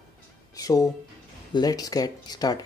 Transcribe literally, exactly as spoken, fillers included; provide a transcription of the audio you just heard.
So let's get started.